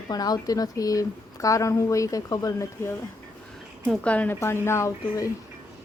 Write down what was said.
પણ આવતી નથી. કારણ શું હોય એ કંઈ ખબર નથી હવે, શું કારણે પાણી ના આવતું હોય.